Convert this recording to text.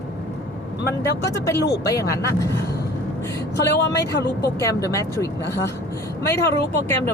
มันก็จะเป็น loop ไปอย่างนั้นน่ะ เขาเรียกว่าไม่ทะลุโปรแกรม The Matrix นะคะ ไม่ทะลุโปรแกรม The